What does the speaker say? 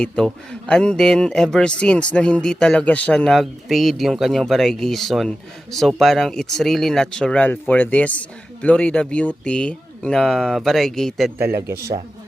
Ito. And then, ever since, no, hindi talaga siya nag-fade yung kanyang variegation. So, parang it's really natural for this Florida Beauty na variegated talaga siya.